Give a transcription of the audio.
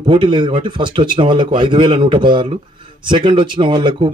పోటీ లేదు కాబట్టి ఫస్ట్ వచ్చిన వాళ్లకు 5,116, సెకండ్ వచ్చిన వాళ్లకు